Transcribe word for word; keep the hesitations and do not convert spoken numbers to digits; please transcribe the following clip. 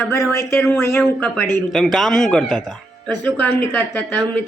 ખબર હોય ત્યારે હું અહીંયા હું કા પડી રહું? તમે કામ શું કરતા હતા? કશું કામ નહીં કરતા હતા અમે.